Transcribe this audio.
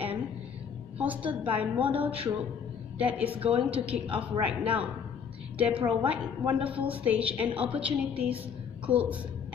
Hosted by Model Troupe that is going to kick off right now. They provide wonderful stage and opportunities, clothes.